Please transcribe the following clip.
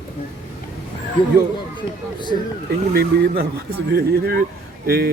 Yok yok. Engin Bey'in bıyığından bahsediyor. Yeni bir